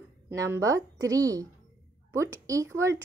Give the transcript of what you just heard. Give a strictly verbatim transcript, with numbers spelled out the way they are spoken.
Number three. Put equal.